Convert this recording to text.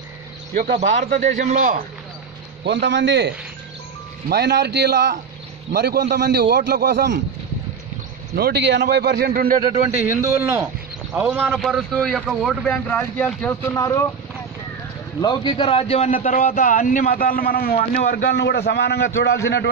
ఈ యొక్క భారతదేశంలో కొంతమంది మైనారిటీల మరికొంతమంది ఓట్ల కోసం 100కి 80% ఉండేటటువంటి హిందువులను అవమానపరుస్తూ ఈ యొక్క ఓటు బ్యాంక్ రాజకీయాలు చేస్తున్నారు. లౌకిక రాజ్యం అన్న తర్వాత అన్ని మతాలను మనం అన్ని వర్గాలను కూడా సమానంగా చూడాల్సినటువంటి.